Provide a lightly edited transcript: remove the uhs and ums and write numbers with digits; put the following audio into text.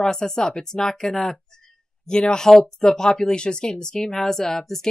Process up. It's not gonna, you know, help the population of this game. This game has